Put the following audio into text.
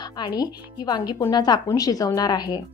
आणि ही वांगी पुन्हा झाकून शिजवणार आहे.